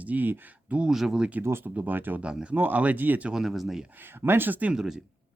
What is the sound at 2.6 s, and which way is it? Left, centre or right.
Speech, right.